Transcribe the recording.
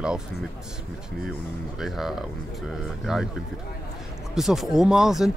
Laufen mit Knie und Reha und ja, ich bin fit. Bis auf Omar sind